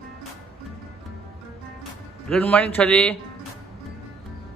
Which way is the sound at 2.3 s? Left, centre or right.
Centre.